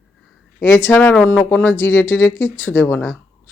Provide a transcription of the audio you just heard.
এছাড়া আর অন্য কোনো জিরে টিরে কিচ্ছু দেবো না।